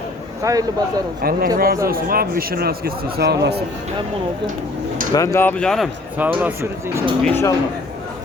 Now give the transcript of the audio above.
Hayırlı pazar olsun. Nice Allah razı olsun abi, işin rast gitsin, sağ olasın. Memnun oldum. Ben de abi canım, sağ olasın. Görüşürüz inşallah. İnşallah.